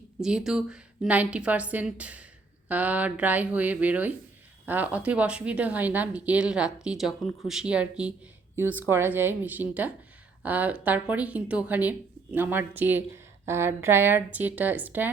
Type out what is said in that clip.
যেহেতু 90% ড্রাই হয়ে বেরোয়, অতএব অসুবিধা হয় না, বিকেল রাত্রি যখন খুশি আর কি ইউজ করা যায় মেশিনটা। তারপরেই কিন্তু ওখানে আমার যে ড্রায়ার যেটা স্ট্যান্ড।